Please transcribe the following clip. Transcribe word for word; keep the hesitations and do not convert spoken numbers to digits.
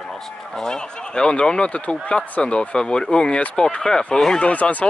Ja. Jag undrar om du inte tog platsen då för vår unge sportchef och ungdomsansvarig.